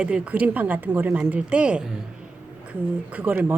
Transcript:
애들 그림판 같은 거를 만들 때 네. 그거를.